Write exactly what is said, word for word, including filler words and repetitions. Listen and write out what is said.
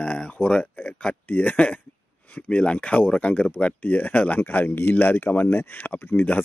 හොර කට්ටිය මේ ලංකාව හොරකම් කරපු කට්ටිය ලංකාවෙන් ගිහිල්ලා හරි කමන්නේ අපිට නිදහස.